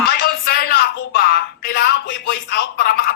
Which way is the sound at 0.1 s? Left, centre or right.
Left.